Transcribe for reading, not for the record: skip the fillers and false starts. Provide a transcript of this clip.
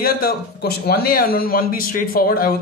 Here the question 1A and 1B straightforward.